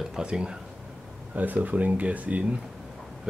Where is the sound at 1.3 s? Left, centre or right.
Right.